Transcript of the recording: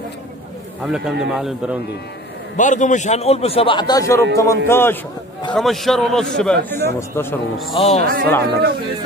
عامله كام ده معلم البراون دي؟ برضه مش هنقول ب 17 وب 18، 15 ونص بس. 15 ونص. آه. الصلاة على النبي.